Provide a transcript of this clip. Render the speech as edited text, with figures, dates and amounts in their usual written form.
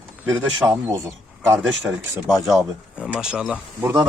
Biri de Şami bozuk. Kardeşler ikisi Bacı abi. Maşallah. Burada.